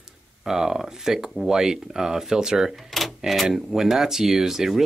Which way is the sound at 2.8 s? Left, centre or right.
Centre.